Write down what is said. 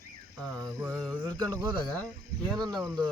ಹಿಡ್ಕೊಂಡು ಹೋದಾಗ ಏನನ್ನ ಒಂದು.